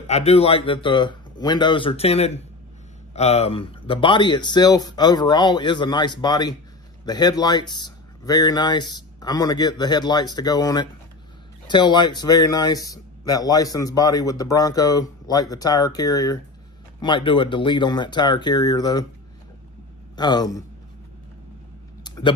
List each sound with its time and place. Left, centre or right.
0.0 s speech: centre
20.2 s speech: centre
22.0 s a sound: centre